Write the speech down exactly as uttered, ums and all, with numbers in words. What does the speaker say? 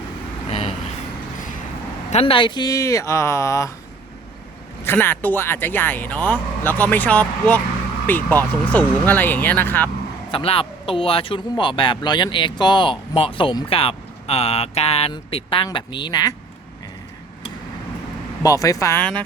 อ่า ท่านใดที่เอ่อ ขนาดตัวอาจจะใหญ่เนาะแล้วก็ไม่ชอบพวกปีกเบาะสูงๆอะไรอย่างเงี้ยนะครับสำหรับตัวชุดหุ้มเบาะแบบ Royal X ก็เหมาะสมกับ การติดตั้งแบบนี้นะ เบาะไฟฟ้านะ